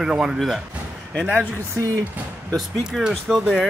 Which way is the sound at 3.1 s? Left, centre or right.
Centre.